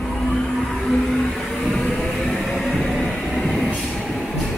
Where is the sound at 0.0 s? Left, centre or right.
Centre.